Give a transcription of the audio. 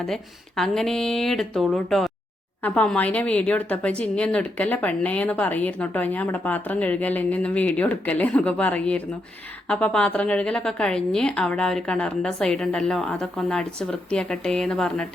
അങ്ങനെ എടുത്തോളൂ കേട്ടോ. അപ്പോൾ അമ്മായിനെ വീഡിയോ എടുത്തപ്പോൾ ചിന്നിയൊന്നും എടുക്കല്ലേ പെണ്ണേന്ന് പറയായിരുന്നു കേട്ടോ. ഞാൻ ഇവിടെ പാത്രം കഴുകല്ലേ, എന്നെയൊന്നും വീഡിയോ എടുക്കല്ലേ എന്നൊക്കെ പറയുമായിരുന്നു. അപ്പോൾ പാത്രം കഴുകലൊക്കെ കഴിഞ്ഞ് അവിടെ ആ ഒരു കിണറിന്റെ സൈഡുണ്ടല്ലോ, അതൊക്കെ ഒന്ന് അടിച്ച് വൃത്തിയാക്കട്ടെ എന്ന് പറഞ്ഞിട്ട്.